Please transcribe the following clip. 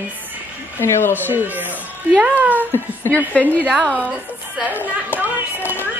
In your little shoes. Yeah. You're Fendi'd out. This is so nice. Y'all are so nice.